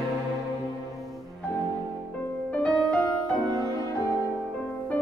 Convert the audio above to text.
(no speech)